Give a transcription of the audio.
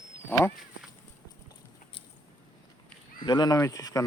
Ha? Jale nami chiska.